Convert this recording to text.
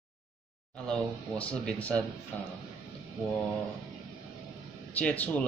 Hello，我是 Vincent 啊，我接触。